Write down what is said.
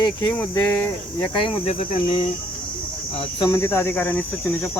एकाही मुद्द्याचं त्यांनी संबंधित अधिकाऱ्यांनी सूचनेचं.